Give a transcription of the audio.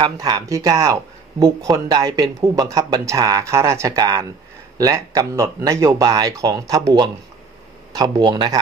คำถามที่ 9 บุคคลใดเป็นผู้บังคับบัญชาข้าราชการ และกำหนดนโยบายของทบวง นะค